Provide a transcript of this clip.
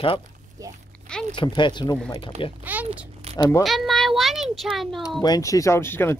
Yeah. And compared to normal makeup, yeah? And what? And my running channel. When she's old, she's going to